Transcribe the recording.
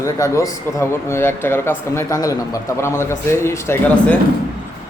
কাগজ, কোথাও এক টাকার কাজ কাম নাই, টাঙ্গাইলের নাম্বার। তারপর আমাদের কাছে স্ট্রাইকার আছে।